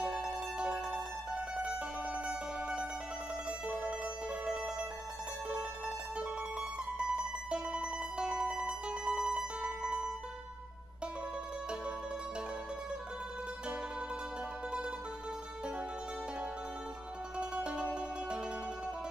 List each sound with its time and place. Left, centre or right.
0.0 s music: centre
1.6 s mandolin: centre
3.4 s music: centre
17.4 s music: centre